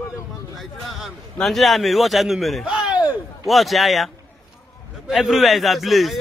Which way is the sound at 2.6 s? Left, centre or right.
Centre.